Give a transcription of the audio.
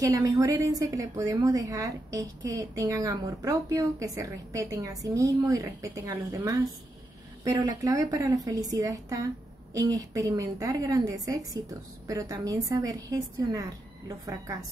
Que la mejor herencia que le podemos dejar es que tengan amor propio, que se respeten a sí mismos y respeten a los demás. Pero la clave para la felicidad está en experimentar grandes éxitos, pero también saber gestionar los fracasos.